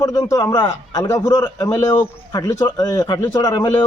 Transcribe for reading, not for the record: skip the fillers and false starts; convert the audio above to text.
পর্যন্ত আমরা আলগাপুরের এমএলএ হোক, কাটলিছড়ার এমএলএ।